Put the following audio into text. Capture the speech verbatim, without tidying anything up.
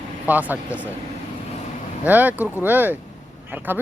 পা ছাড়তেছে। এ কুরকুর, এ আর খাবি?